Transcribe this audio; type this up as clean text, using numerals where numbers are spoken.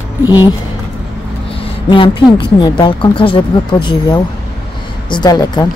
I miałam piękny balkon, każdy by go podziwiał z daleka.